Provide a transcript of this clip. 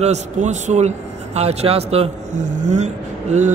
Răspunsul această.